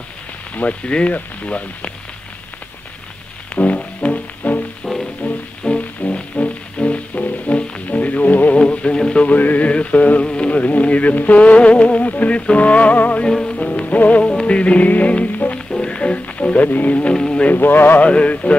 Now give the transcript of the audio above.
Матвея Бланта. Звезд не слышен, невесом слетает желтый лист, старинный вальс.